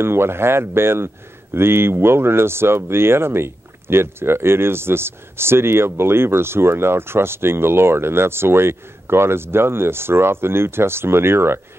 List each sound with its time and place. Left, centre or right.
0.0 s speech: right